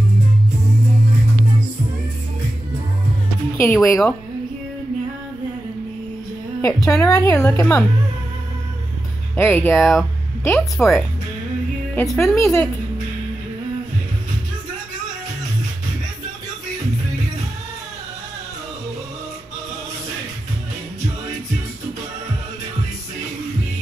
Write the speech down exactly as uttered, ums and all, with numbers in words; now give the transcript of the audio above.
Can you wiggle? Here, turn around here. Look at Mom. There you go. Dance for it. Dance for the music.